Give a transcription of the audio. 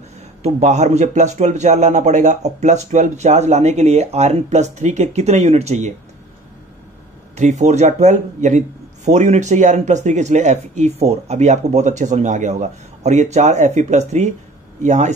तो बाहर मुझे +12 चार्ज लाना पड़ेगा, और +12 चार्ज लाने के लिए आयरन +3 के कितने यूनिट चाहिए? 3 4 जा 12, यानी 4 यूनिट चाहिए आयरन +3 के, इसलिए Fe4। अभी आपको बहुत अच्छे समझ में आ गया होगा। और ये 4 Fe+3 यहाँ।